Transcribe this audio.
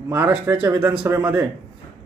महाराष्ट्राच्या विधानसभेमध्ये.